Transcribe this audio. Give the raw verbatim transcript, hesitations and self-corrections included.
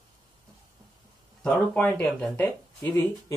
Third point ఏమిటంటే ఇది.